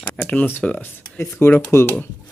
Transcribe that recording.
একটা nose plus. স্ক্রুটা খুলবো।